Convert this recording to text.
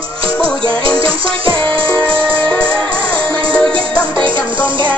Bố già em trong sói ca, mang đôi dép tông tay cầm con gà.